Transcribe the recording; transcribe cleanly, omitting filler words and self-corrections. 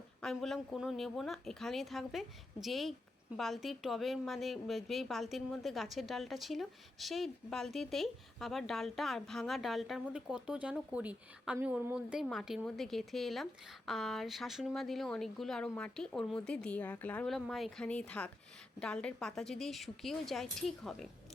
আমি বললাম কোনো নেবো না, এখানেই থাকবে। যেই বালতির টবের মানে যেই বালতির মধ্যে গাছের ডালটা ছিল সেই বালতিতেই আবার ডালটা, আর ভাঙা ডালটার মধ্যে কত যেন করি, আমি ওর মধ্যেই মাটির মধ্যে গেঁথে এলাম। আর শাশুড়ি মা দিলে অনেকগুলো আরও মাটি ওর মধ্যে দিয়ে রাখলাম। আমি বললাম মা এখানেই থাক, ডালটার পাতা যদি শুকিয়েও যায় ঠিক হবে।